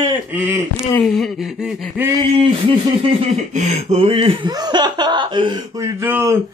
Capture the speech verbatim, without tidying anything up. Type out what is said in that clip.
What you, what you doing?